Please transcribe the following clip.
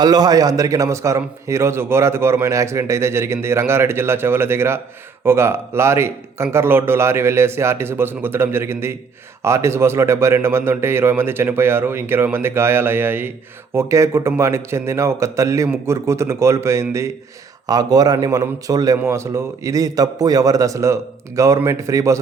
Hello hi అందరికీ నమస్కారం. ఈరోజు ఘోరాతి ఘోరమైన యాక్సిడెంట్ అయితే జరిగింది. రంగారెడ్డి జిల్లా చేవెళ్ల దగ్గర ఒక లారీ, కంకర్ లోడ్డు లారీ వెళ్ళేసి ఆర్టీసీ బస్సును గుద్దడం జరిగింది. ఆర్టీసీ బస్సులో 72 మంది ఉంటే 20 మంది చనిపోయారు, ఇంక 20 మంది గాయాలయ్యాయి. ఒకే కుటుంబానికి చెందిన ఒక తల్లి ముగ్గురు కూతురుని కోల్పోయింది. ఆ ఘోరాన్ని మనం చూడలేము అసలు. ఇది తప్పు ఎవరిది అసలు? Government free bus.